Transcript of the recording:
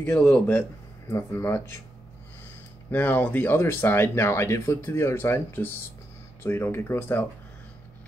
You get a little bit, nothing much. Now, the other side, now I did flip to the other side, just so you don't get grossed out.